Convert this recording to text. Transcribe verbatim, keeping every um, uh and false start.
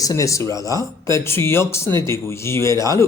စနစ်ဆိုတာက Patriot စနစ်တွေကိုရည်ရွယ်တာလို့။